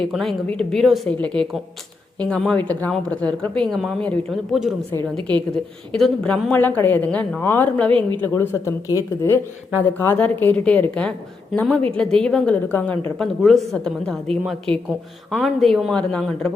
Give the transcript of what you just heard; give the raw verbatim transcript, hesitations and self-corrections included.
கேட்கும்னா எங்கள் வீட்டு பீரோ சைடில் கேட்கும். எங்கள் அம்மா வீட்டில் கிராமப்புறத்தில் இருக்கிறப்ப எங்கள் மாமியார் வீட்டில் வந்து பூஜை ரூம் சைடு வந்து கேட்குது. இது வந்து பிரம்மெல்லாம் கிடையாதுங்க, நார்மலாகவே எங்கள் வீட்டில் கொலு சத்தம் கேட்குது. நான் அதை காதார கேட்டுகிட்டே இருக்கேன். நம்ம வீட்டில் தெய்வங்கள் இருக்காங்கன்றப்ப அந்த கொலுசு சத்தம் வந்து அதிகமாக கேட்கும். ஆண் தெய்வமாக இருந்தாங்கன்றப்ப.